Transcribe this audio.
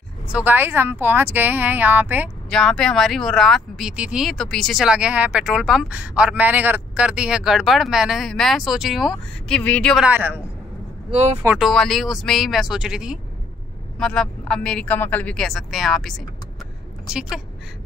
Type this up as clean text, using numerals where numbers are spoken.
So guys हम पहुंच गए हैं यहाँ पे जहाँ पे हमारी वो रात बीती थी। तो पीछे चला गया है पेट्रोल पंप और मैंने कर दी है गड़बड़। मैं सोच रही हूँ कि वीडियो बना रहा हूँ, वो फोटो वाली उसमें ही मैं सोच रही थी, मतलब अब मेरी कम अकल भी कह सकते हैं आप इसे, ठीक है।